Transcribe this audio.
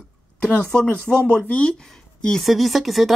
Transformers Bumblebee, y se dice que se trata